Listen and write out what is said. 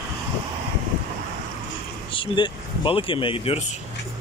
Şimdi balık yemeye gidiyoruz.